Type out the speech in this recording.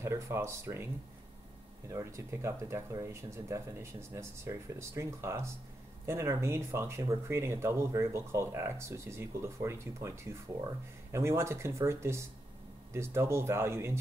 Header file string in order to pick up the declarations and definitions necessary for the string class. Then in our main function, we're creating a double variable called x, which is equal to 42.24. And we want to convert this double value into